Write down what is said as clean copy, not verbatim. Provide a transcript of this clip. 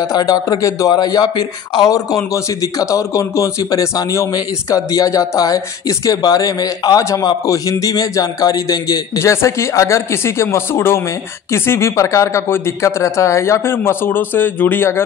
जाता है डॉक्टर के द्वारा, या फिर और कौन कौन सी दिक्कत और कौन कौन सी परेशानियों में इसका दिया जाता है, इसके बारे में आज हम आपको हिंदी में जानकारी देंगे। जैसे कि अगर किसी के मसूड़ों में किसी भी प्रकार का कोई दिक्कत रहता है या फिर मसूड़ों से जुड़ी अगर।